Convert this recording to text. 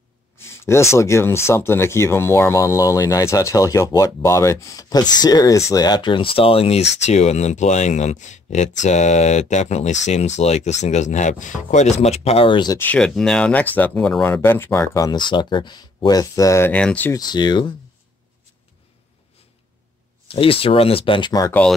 This will give him something to keep him warm on lonely nights, I tell you what, Bobby. But seriously, after installing these two and then playing them, it definitely seems like this thing doesn't have quite as much power as it should. Now, next up, I'm going to run a benchmark on this sucker with Antutu. I used to run this benchmark all the